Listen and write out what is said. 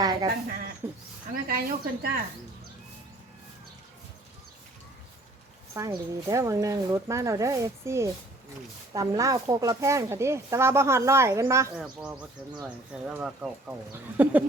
ายกัน ตั้งหาเอาแม่กายยกขึ้นจ้า ฟังดีๆเด้อบางหนึงหลุดมาแล้วเด้อ FC ตำลาวโคกละแพงค่ะดิแต่ว่าบ่ฮอดร้อยแม่นบ่ เออบ่ถึงร้อยแต่ว่าเก่าเก่า